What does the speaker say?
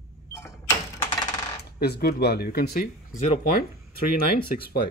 Is good value. You can see 0.3965.